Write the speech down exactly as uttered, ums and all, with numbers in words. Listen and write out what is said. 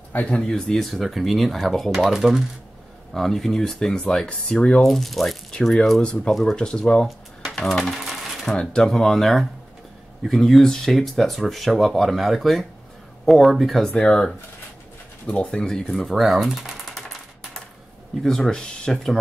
I tend to use these because they're convenient. I have a whole lot of them. Um, you can use things like cereal, like Cheerios would probably work just as well. Um, kind of dump them on there. You can use shapes that sort of show up automatically, or because they are little things that you can move around, you can sort of shift them